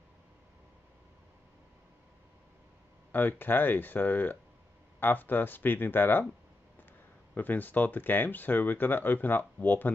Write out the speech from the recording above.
Okay, so after speeding that up, we've installed the game. So we're going to open up Warpinator.